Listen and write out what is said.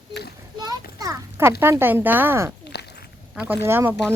கரெக்டான டைம் தான். நான் கொஞ்சம் வேகமாக போகணும்.